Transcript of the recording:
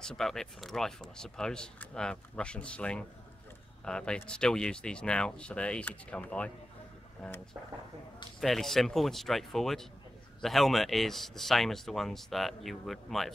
That's about it for the rifle, I suppose. Russian sling. They still use these now, so they're easy to come by and fairly simple and straightforward. The helmet is the same as the ones that you might have